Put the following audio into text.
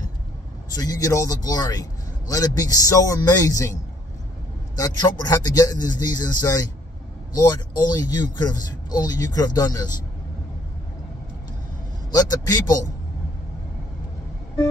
So you get all the glory. Let it be so amazing that Trump would have to get in his knees and say, Lord, only you could have done this. Let the people